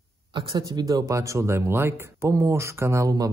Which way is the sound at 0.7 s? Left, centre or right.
Right.